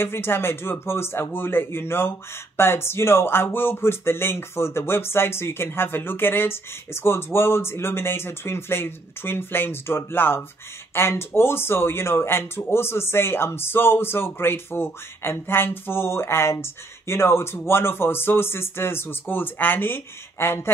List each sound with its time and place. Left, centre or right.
0.0 s speech: left